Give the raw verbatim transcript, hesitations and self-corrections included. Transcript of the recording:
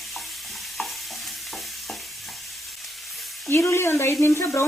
ಈರುಳ್ಳಿ ಒಂದು ಐದು ನಿಮಿಷ ಬ್ರೌನ್.